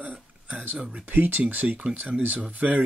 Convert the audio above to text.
as a repeating sequence and is of